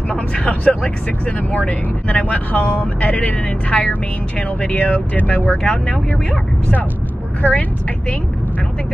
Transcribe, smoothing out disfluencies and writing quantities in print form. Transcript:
Mom's house at like 6 in the morning. And then I went home, edited an entire main channel video, did my workout, and now here we are. So we're current, I think. I don't think